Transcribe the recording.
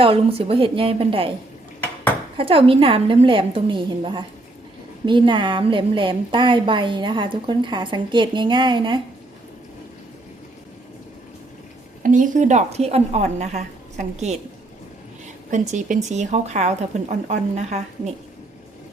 เจ้าลุงสิบ่เฮ็ดใหญ่ปานใด เขาเจ้ามีหนามแหลมๆตรงนี้เห็นบ่คะ มีหนามแหลมๆใต้ใบนะคะ ทุกคนค่ะสังเกตง่าย ๆนะ อันนี้คือดอกที่อ่อนๆนะคะ สังเกต เพิ่นสีเป็นสีขาวๆถ้าเพิ่นอ่อนๆนะคะ นี่